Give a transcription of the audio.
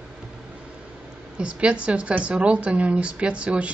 И специи, вот, кстати, в Роллтоне у них специи очень.